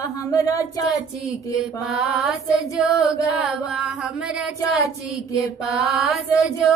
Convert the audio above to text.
हमरा चाची के पास जोगावा, हमरा चाची के पास जो।